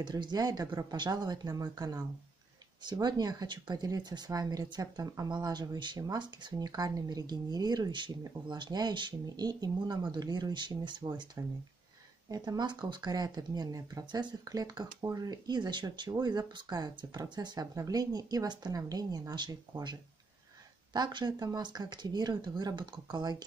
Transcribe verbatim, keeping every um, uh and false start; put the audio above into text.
Друзья, и добро пожаловать на мой канал! Сегодня я хочу поделиться с вами рецептом омолаживающей маски с уникальными регенерирующими, увлажняющими и иммуномодулирующими свойствами. Эта маска ускоряет обменные процессы в клетках кожи и за счет чего и запускаются процессы обновления и восстановления нашей кожи. Также эта маска активирует выработку коллагена.